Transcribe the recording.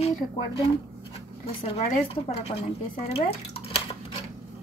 Y recuerden reservar esto para cuando empiece a hervir.